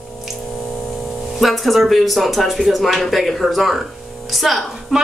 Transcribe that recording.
That's because our boobs don't touch because mine are big and hers aren't. So.